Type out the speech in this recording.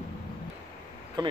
Come here.